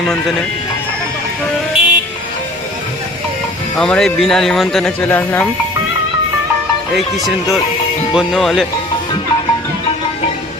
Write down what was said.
নিমন্ত্রণে। আমরা এই বিনা নিমন্ত্রণে চলে আসলাম এই কি সুন্দর বন্ধু হলে।